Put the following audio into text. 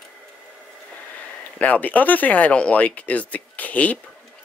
Now, the other thing I don't like is the cape.